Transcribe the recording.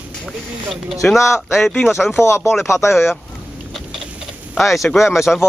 算啦，你邊個上科啊？幫你拍低佢啊！唉，食鬼係咪上科？